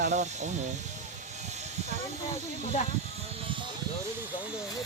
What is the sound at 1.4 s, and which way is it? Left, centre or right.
Snake, right.